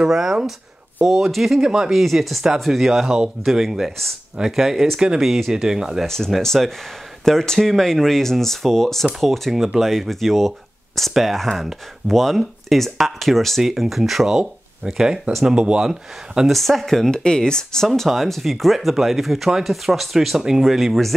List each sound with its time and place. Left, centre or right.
0.0 s speech: centre
1.6 s speech: centre
2.0 s speech: centre
6.0 s speech: centre; by 15.8 s right
15.8 s speech: centre
16.5 s speech: centre
17.9 s speech: centre